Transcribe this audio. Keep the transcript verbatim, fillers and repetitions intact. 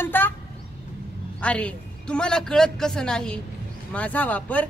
म्हणता? अरे, तुम्हाला कळत कसं नाही? माझा वापर.